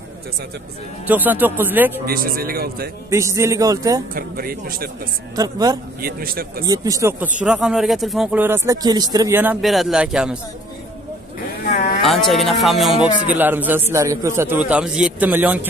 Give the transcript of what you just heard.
99. 99lik 556 556 41 79. 41 79. 79. Shu raqamlarga telefon qilaverasizlar, kelishtirib yana beradilar akamiz. Anchagina hamyonbop sigirlarimizni sizlarga ko'rsatib o'tamiz. 7 million.